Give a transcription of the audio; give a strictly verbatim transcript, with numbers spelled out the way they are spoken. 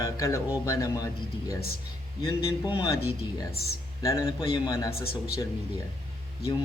Kalooban ng mga D D S. Yun din po mga D D S, lalo na po yung mga nasa social media. Yung